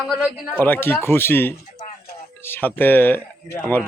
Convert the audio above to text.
ওরা কি খুশি, সাথে আমার।